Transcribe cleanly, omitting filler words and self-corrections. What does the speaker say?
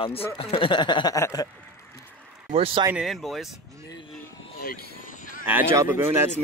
We're signing in, boys. Agile Baboon, that's me.